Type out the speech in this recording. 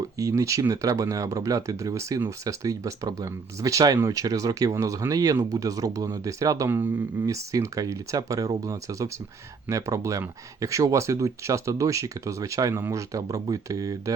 І нічим не треба не обробляти древесину, все стоїть без проблем. Звичайно, через роки воно згниє, ну буде зроблено десь рядом місцинка і це перероблено, це зовсім не проблема. Якщо у вас йдуть часто дощики, то звичайно можете обробити.